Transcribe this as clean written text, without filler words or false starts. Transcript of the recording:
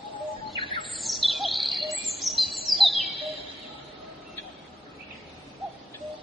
(no speech)